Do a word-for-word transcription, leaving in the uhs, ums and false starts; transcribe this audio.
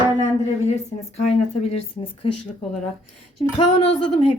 Değerlendirebilirsiniz, kaynatabilirsiniz kışlık olarak. Şimdi kavanozladım hep.